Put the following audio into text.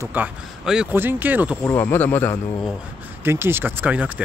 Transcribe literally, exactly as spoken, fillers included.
とか、ああいう個人経営のところはまだまだあの現金しか使えなくて。